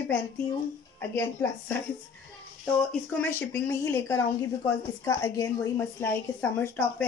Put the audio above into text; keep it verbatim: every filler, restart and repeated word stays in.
पहनती हूँ, again plus size. तो इसको मैं शिपिंग में ही लेकर आऊँगी because इसका अगेन वही मसला है कि समर टॉप है।